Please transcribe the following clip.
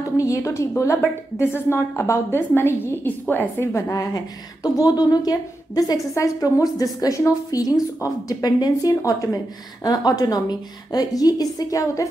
तुमने ये तो ठीक बोला, but this is not about this, मैंने ये इसको ऐसे भी बनाया है। तो वो दोनों क्या है, this exercise promotes discussion of feelings of dependency and autonomy. ये इससे क्या होता है?